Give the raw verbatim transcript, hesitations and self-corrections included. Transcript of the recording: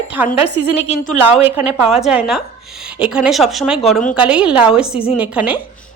ঠান্ডার সিজনে কিন্তু লাউ এখানে পাওয়া যায় না, এখানে সবসময় গরমকালেই লাউয়ের সিজন এখানে।